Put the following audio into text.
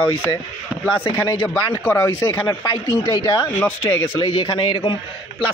হয়েছে, প্লাস এখানে এই যে বান্ড করা হয়েছে, এখানের পাইপিংটা এটা নষ্ট হয়ে গেছিলো। এই যে এখানে এরকম।